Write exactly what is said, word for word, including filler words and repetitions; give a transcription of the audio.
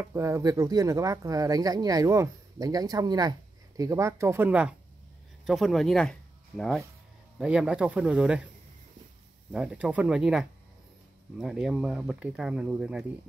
Việc đầu tiên là các bác đánh rãnh như này đúng không? Đánh rãnh xong như này thì các bác cho phân vào, cho phân vào như này. Đấy, đấy em đã cho phân vào rồi đây. Đấy, để cho phân vào như này. Đấy, để em bật cái cam này lùi về này tí.